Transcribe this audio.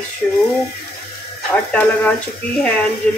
आटा लगा चुकी है अंजलि।